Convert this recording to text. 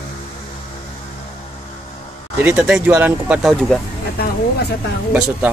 Jadi Teteh jualan kupat tahu juga? Tahu, bakso tahu. Bakso tahu.